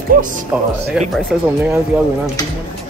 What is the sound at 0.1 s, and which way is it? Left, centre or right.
Speech, right.